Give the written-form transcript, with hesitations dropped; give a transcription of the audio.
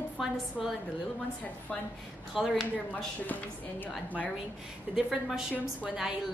Fun as well, and the little ones had fun coloring their mushrooms and admiring the different mushrooms. When I